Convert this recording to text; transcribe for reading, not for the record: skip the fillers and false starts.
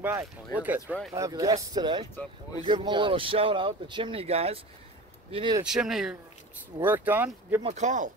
By. Look Oh, yeah, that's right. I have guests today. We'll give them a little shout out, the chimney guys. If you need a chimney worked on, give them a call.